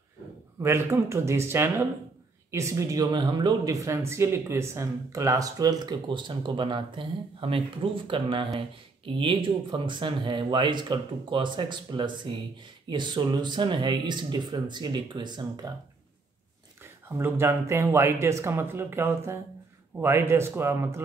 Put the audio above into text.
Welcome to this channel. इस video में हम लोग differential equation class 12th के क्वेश्चन को बनाते हैं। हमें प्रूव करना है कि ये जो फंक्शन है y equal to cos x plus c, ये सॉल्यूशन है इस डिफरेंशियल इक्वेशन का। हम लोग जानते हैं y dash का मतलब क्या होता है। Y dash को मतलब।